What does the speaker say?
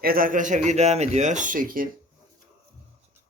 Evet arkadaşlar, video devam ediyor. Şu şekil.